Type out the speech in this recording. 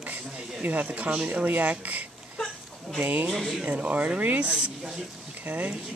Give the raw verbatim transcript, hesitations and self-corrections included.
You have the common iliac vein and arteries. Okay.